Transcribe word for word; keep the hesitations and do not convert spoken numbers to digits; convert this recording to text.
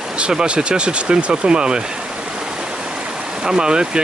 Trzeba się cieszyć tym, co tu mamy. A mamy piękny.